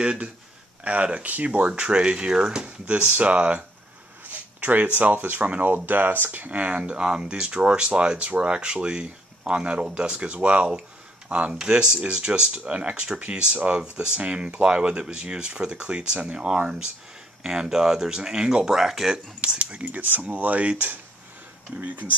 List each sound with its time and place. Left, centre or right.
0.0 s speech: centre
1.7 s speech: centre
2.9 s speech: right
5.9 s speech: right; by 19.1 s centre
19.1 s speech: centre